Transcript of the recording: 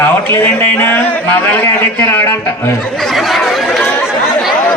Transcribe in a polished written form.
రావట్లేదండి ఆయన. మగాళ్ళకి ఎగెత్తే రాడంట.